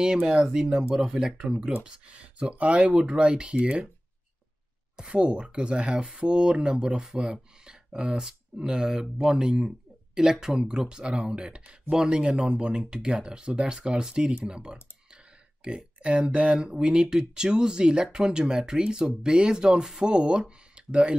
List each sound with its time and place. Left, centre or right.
0.0 s speech: centre
5.0 s speech: right